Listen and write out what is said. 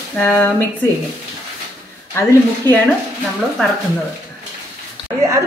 Mix ചെയ്യും. അതിൽ മുക്കിയാണ് നമ്മൾ വറക്കുന്നത്. അത്.